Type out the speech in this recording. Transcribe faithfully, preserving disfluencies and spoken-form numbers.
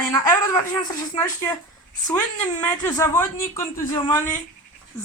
Na Euro dwa tysiące szesnaście w słynnym meczu zawodnik kontuzjowany.